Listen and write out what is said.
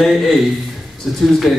May 8th, it's a Tuesday.